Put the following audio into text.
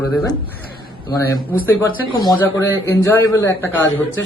দেবেন। মানে বুঝতেই পারছেন, খুব মজা করে এনজয়েবল একটা কাজ হচ্ছে।